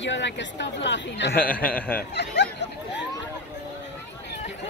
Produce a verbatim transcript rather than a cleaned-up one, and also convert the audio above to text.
You're like, stop laughing.